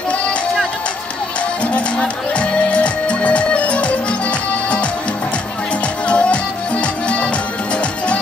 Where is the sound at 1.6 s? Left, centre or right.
Left.